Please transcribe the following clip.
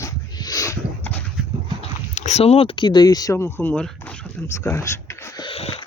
Солодкий, даю сьому мухомор. Що там скажеш?